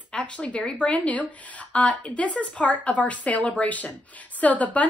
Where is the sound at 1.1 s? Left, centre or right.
Left.